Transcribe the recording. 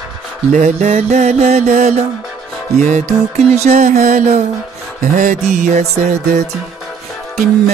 لا لا لا لا لا لا يا دوك الجهالة، هادي يا سادتي قمة.